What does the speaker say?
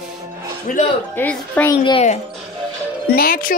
Reload. They're just playing there. Natural.